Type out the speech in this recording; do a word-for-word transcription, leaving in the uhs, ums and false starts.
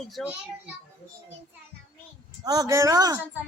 Meron akong ganyan salamin. Oh, gero. Siyang.